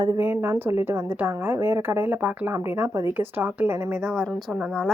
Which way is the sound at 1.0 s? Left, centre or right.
Right.